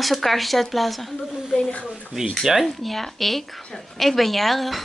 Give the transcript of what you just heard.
Zo kaarsjes uitblazen. Omdat mijn benen groter. Wie? Jij? Ja, ik. Ik ben jarig.